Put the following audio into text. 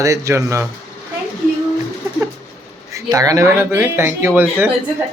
তাদের জন্য। Thank you. টাকা নেবে না তুমি? Thank you বলতে।